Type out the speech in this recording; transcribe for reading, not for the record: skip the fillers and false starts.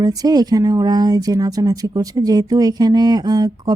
করেছে। এখানে ওরা যে নাচানাচি করছে, যেহেতু এখানে।